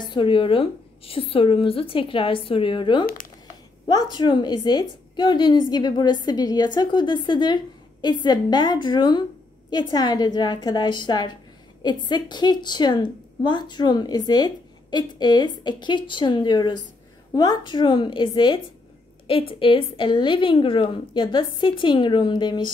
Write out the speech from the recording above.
Soruyorum. Şu sorumuzu tekrar soruyorum. What room is it? Gördüğünüz gibi burası bir yatak odasıdır. It's a bedroom. Yeterlidir arkadaşlar. It's a kitchen. What room is it? It is a kitchen diyoruz. What room is it? It is a living room ya da sitting room demiş.